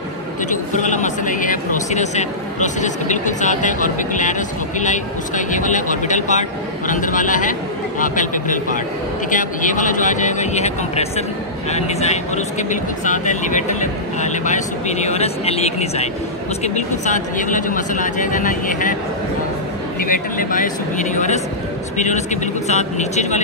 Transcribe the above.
तो जो ऊपर वाला मसल है ये है प्रोसीरस है, प्रोसीरस के बिल्कुल साथ है ऑर्बिकुलरिस ओक्यूलाई, उसका ये वाला है ऑर्बिटल पार्ट और अंदर वाला है पैल्पेब्रल पार्ट, ठीक है। अब ये वाला जो आ जाएगा ये है कंप्रेसर निज़ाई और उसके बिल्कुल साथ है लिवेटर लेबाई सुपीरियोरस एलीक निज़ाई। उसके बिल्कुल साथ ये वाला जो मसल आ जाएगा ना ये है लिवेटर लेबाई सुपीरियोरस, सुपीरियोरस के बिल्कुल साथ नीचे वाले।